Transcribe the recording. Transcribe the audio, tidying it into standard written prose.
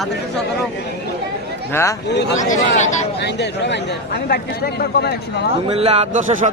হ্যাঁ, আমি 22 একবার কমে রাখছি বাবা। কুমিল্লা আদর্শ।